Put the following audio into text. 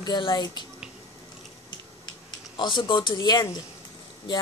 Get like also go to the end. Yeah.